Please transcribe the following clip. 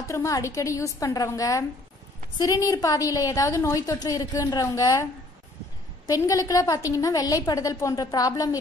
பாத்ரூமை அடிக்கடி யூஸ் பண்றவங்க, சிறுநீர் பாதையில ஏதாவது நோய் தொற்று இருக்குன்றவங்க, பெண்களுக்கெல்லாம் பார்த்தீங்கன்னா வெள்ளைப்படுதல் போன்ற ப்ராப்ளம்.